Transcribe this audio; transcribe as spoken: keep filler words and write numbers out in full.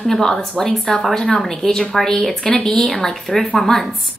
About all this wedding stuff. Why are we talking about an engagement party? It's gonna be in like three or four months.